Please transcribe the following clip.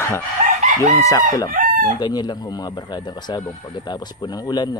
Yung sakto lang, yung ganyan lang ho mga barkadang kasabong. Pagkatapos po ng ulan,